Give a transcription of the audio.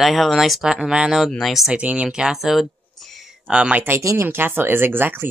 I have a nice platinum anode, nice titanium cathode. My titanium cathode is exactly